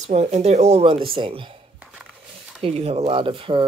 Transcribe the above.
And they all run the same. Here you have a lot of her.